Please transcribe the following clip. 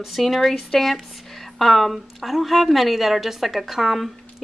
Scenery stamps. I don't have many that are just like a calm,